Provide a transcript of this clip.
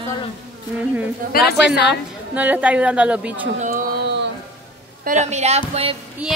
Pero pues no le está ayudando a los bichos. No. Pero mira, fue bien.